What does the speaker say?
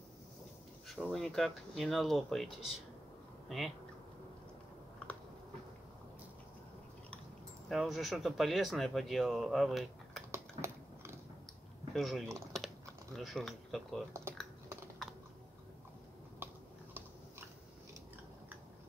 Что вы никак не налопаетесь? Э? Я уже что-то полезное поделал, а вы все жуют. Да что же это такое?